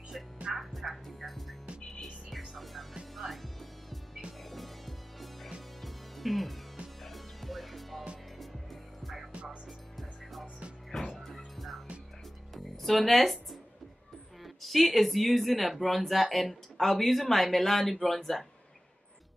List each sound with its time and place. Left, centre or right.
0.6 s music: centre
4.5 s music: centre
9.0 s music: centre
9.3 s music: right
10.9 s music: centre
11.2 s music: centre
14.4 s speech: centre